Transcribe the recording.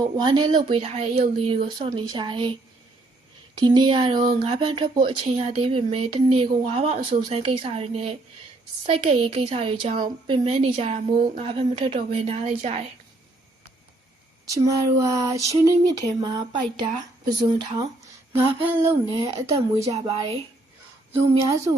ဝါးနဲ့လုပ်ပေးထားတဲ့အရုပ်လေးတွေကိုဆော့နေကြတယ်။ဒီနေ့ကတော့ငါးဖမ်းထွက်ဖို့အချိန်ရသေးပေမဲ့တနေ့ကုန်ဝါးပေါင်အစုံစမ်းကိစ္စတွေနဲ့စိုက်ကပ်ရေးကိစ္စတွေကြောင့်ပင်ပန်းနေကြတာမို့ငါးဖမ်းမထွက်တော့ဘဲနားလိုက်ကြတယ်။ကျမတို့ကချင်းတွင်းမြစ်ထဲမှာပိုက်တာ၊ပုစွန်ထောင်၊ငါးဖမ်းလုပ်နဲ့အသက်မွေးကြပါတယ်။လူအများစု။